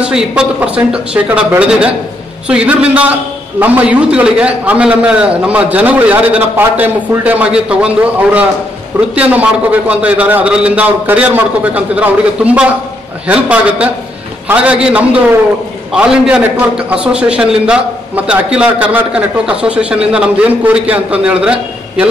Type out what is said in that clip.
20% ಶೇಕಡ ಬೆಳೆದಿದೆ. ಸೊ ಇದರಿಂದ ನಮ್ಮ ಯೂತ್ಗಳಿಗೆ, ಆಮೇಲೆ ನಮ್ಮ ಜನಗಳು ಯಾರಿದಾರೆ part time full time ಆಗಿ ತಗೊಂಡು ಅವರ ವೃತ್ತಿಯನ್ನು ಮಾಡ್ಕೋಬೇಕು ಅಂತ ಇದ್ದಾರೆ, ಅದರಲ್ಲಿಂದ ಅವ್ರ ಕರಿಯರ್ ಮಾಡ್ಕೋಬೇಕಂತಿದ್ರೆ ಅವರಿಗೆ ತುಂಬಾ ಹೆಲ್ಪ್ ಆಗುತ್ತೆ. ಹಾಗಾಗಿ ನಮ್ಮದು all India network ಅಸೋಸಿಯೇಷನ್ಲಿಂದ ಮತ್ತು ಅಖಿಲ ಕರ್ನಾಟಕ ನೆಟ್ವರ್ಕ್ ಅಸೋಸಿಯೇಷನ್ನಿಂದ ನಮ್ದು ಏನು ಕೋರಿಕೆ ಅಂತಂದು ಹೇಳಿದ್ರೆ, ಎಲ್ಲ.